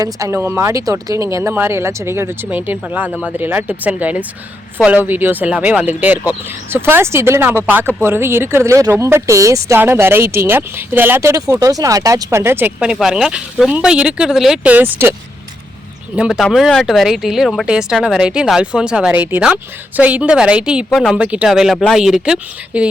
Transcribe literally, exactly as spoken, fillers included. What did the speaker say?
And உங்கள் மாடி தோட்டத்தில் நீங்கள் எந்த மாதிரி எல்லாம் செடிகள் வச்சு மெயின்டைன் பண்ணலாம், அந்த மாதிரி எல்லாம் tips and guidance follow videos எல்லாமே வந்துக்கிட்டே இருக்கும். ஸோ ஃபர்ஸ்ட் இதில் நம்ம பார்க்க போகிறது இருக்கிறதுலே ரொம்ப டேஸ்டான வெரைட்டிங்க. இது எல்லாத்தோட ஃபோட்டோஸ் நான் அட்டாச் பண்ணுறேன், செக் பண்ணி பாருங்கள். ரொம்ப இருக்கிறதுலே டேஸ்ட்டு, நம்ம தமிழ்நாட்டு வெரைட்டிலே ரொம்ப டேஸ்டான வெரைட்டி இந்த அல்ஃபோன்சா வெரைட்டி தான். ஸோ இந்த வெரைட்டி இப்போ நம்ம கிட்ட அவைலபிளாக இருக்குது. இது.